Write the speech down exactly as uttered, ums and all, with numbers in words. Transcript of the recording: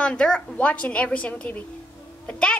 They're watching every single T V. But that